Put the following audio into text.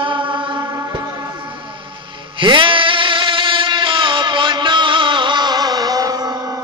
ହେ ପବନ।